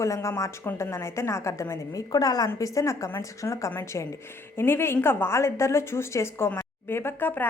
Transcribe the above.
అనుకూలంగా మార్చుకుంటుందని అయితే నాకు అర్థమైంది. మీకు కూడా అలా అనిపిస్తే నాకు కమెంట్ సెక్షన్లో కమెంట్ చేయండి. ఎనీవే, ఇంకా వాళ్ళిద్దరిలో చూస్ చేసుకోమని బేబక్క.